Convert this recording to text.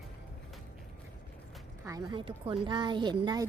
ถ่ายมาให้ทุกคนได้เห็นได้